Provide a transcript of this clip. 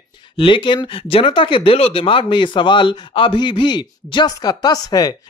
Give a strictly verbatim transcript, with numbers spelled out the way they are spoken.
लेकिन जनता के दिलो दिमाग में ये सवाल अभी भी जस का तस है।